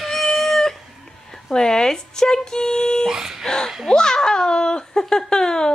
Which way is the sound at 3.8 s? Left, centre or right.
Centre.